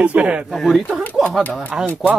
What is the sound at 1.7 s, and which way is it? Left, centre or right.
Speech, centre.